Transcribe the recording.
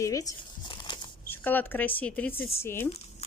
Шоколадка России 37.